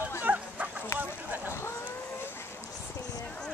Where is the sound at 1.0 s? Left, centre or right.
Right.